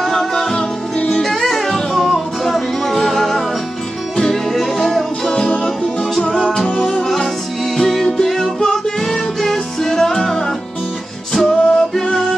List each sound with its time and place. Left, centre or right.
0.0 s music: centre
0.6 s music: left; by 3.4 s centre
4.5 s music: centre
6.3 s music: centre